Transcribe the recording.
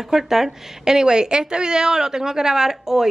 Cortar. Anyway, este video lo tengo que grabar hoy.